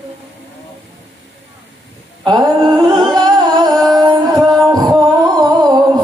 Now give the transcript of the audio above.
ألا تخافوا.